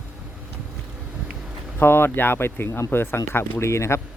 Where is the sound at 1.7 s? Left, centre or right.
Left.